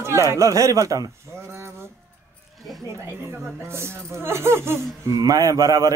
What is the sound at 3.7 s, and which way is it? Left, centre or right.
Speech, right.